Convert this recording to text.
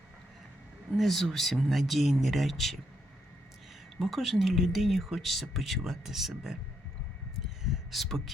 Не зовсім надійні речі, бо кожній людині хочеться почувати себе спокійно.